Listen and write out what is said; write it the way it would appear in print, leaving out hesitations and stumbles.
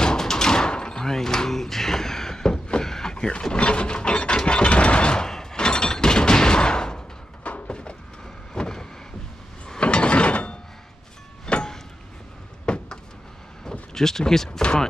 Right here. Just in case I